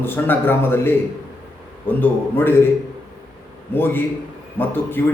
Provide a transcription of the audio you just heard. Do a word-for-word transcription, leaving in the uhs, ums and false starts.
ಒಂದು ಸಣ್ಣ ಗ್ರಾಮದಲ್ಲಿ ಒಂದು ನೋಡಿದಿರಿ, ಮೂಗಿ ಮತ್ತು ಕಿವಿಡಿ.